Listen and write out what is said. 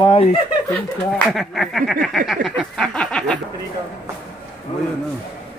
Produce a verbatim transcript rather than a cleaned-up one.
वही है ना।